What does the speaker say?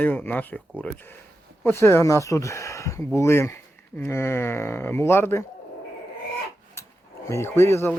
Наших курочок. Оце у нас тут були муларди. Ми їх вирізали.